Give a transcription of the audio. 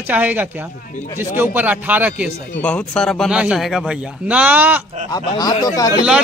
चाहेगा क्या जिसके ऊपर 18 केस है? बहुत सारा बनना चाहेगा भैया। ना। आप हाँ तो।